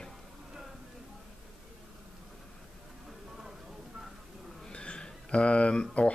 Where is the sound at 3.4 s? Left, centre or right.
Centre.